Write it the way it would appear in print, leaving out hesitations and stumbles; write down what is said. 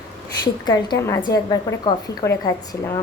শীতকালটা মাঝে একবার করে কফি করে খাচ্ছিলাম।